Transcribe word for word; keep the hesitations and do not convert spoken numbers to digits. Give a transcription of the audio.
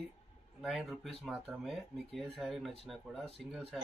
Nine rupees మాత్రమే. మీకు ఏ శారీ నచ్చినా కూడా సింగిల్ శారీ.